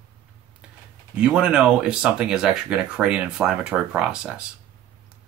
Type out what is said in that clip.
You want to know if something is actually going to create an inflammatory process.